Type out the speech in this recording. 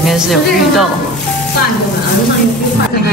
里面是有绿豆，那个。